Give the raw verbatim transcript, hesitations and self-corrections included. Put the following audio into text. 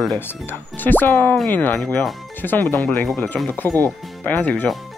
무당벌레였습니다. 칠성이는 아니고요. 칠성 무당벌레 이거보다 좀 더 크고 빨간색이죠.